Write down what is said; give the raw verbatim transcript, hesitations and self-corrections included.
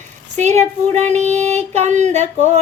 சிறப்புடனே கந்த.